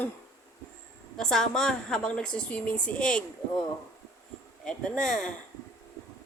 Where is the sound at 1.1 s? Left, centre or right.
Centre.